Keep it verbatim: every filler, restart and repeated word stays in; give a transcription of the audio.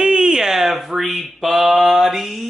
Hey everybody!